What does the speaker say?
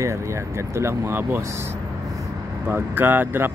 Yan, ganito lang mga boss. Pagka drop.